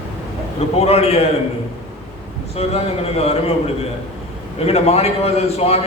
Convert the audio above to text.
ஒரு போராளியாக இருந்து சார் தான் எங்களுக்கு அறிமுகப்படுத்துகிறார். எங்கள்கிட்ட மாணிக்கவாசகர் சுவாமி.